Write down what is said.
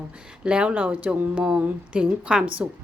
แล้วเราจงมองถึงความสุข